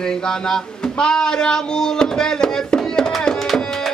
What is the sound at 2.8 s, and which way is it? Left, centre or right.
Music, centre.